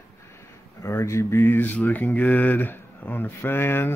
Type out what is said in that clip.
RGB's looking good on the fans.